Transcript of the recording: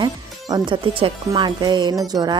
ಒಂದು ಸತಿ ಚೆಕ್ ಮಾಡಿದೆ, ಏನು ಜ್ವರ.